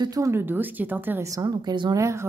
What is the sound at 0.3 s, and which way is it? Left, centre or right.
Speech, right.